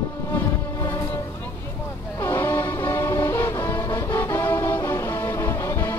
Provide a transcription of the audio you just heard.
(no speech)